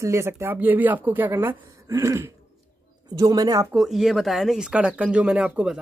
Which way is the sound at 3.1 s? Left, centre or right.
Right.